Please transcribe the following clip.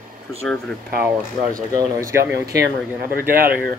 Preservative power. Roddy's like, oh no, he's got me on camera again. I better get out of here.